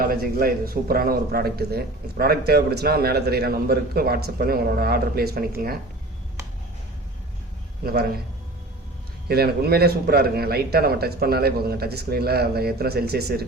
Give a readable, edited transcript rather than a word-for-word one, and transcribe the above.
காலேஜுக்குலாம் இது சூப்பரான ஒரு ப்ராடக்ட். இது இந்த ப்ராடக்ட் தேவைப்படுச்சுன்னா மேலே தெரிகிற நம்பருக்கு வாட்ஸ்அப் பண்ணி உங்களோட ஆர்டர் ப்ளேஸ் பண்ணிக்கோங்க. இந்த பாருங்கள், இது எனக்கு உண்மையிலேயே சூப்பராக இருக்குங்க. லைட்டாக நம்ம டச் பண்ணாலே போதுங்க, டச் ஸ்க்ரீனில் அந்த எத்தனை செல்சியஸ் இருக்குது.